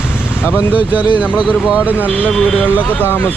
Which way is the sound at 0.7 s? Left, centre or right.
Right.